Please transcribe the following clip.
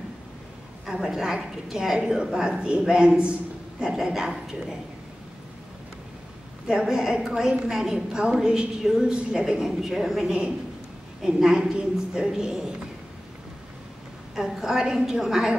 I would like to tell you about the events that led up to it. There were a great many Polish Jews living in Germany in 1938. According to my